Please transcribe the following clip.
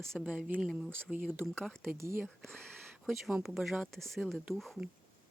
Себе вільними у своїх думках та діях. Хочу вам побажати сили духу.